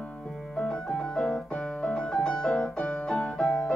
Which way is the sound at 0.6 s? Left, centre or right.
Centre.